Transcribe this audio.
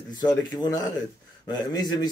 לנסוע לכיוון הארץ. מי זה?